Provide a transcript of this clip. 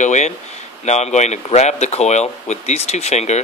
Go in. Now I'm going to grab the coil with these two fingers.